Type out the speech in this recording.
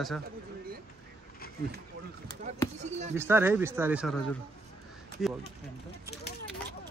छ। बिस्तारै है, बिस्तारै सर हजुर।